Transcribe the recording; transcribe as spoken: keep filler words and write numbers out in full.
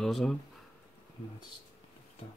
Also. Let's